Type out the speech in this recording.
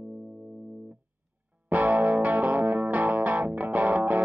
(no speech)